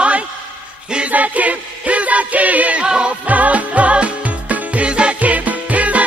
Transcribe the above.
He's the king of love, love. He's the king, he's the